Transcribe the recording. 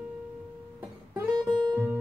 (no speech)